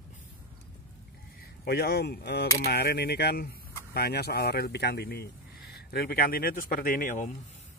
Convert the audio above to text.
Oh ya Om, kemarin ini kan tanya soal rel Picatinny. Rel Picatinny itu seperti ini Om.